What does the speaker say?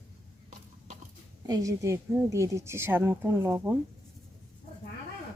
এই যে দেখুন, দিয়ে দিচ্ছি স্বাদ মতন লবণ।